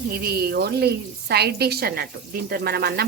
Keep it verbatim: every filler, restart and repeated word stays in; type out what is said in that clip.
ఇది only side dish అన్నట్టు. దీంతో మనం అన్నం.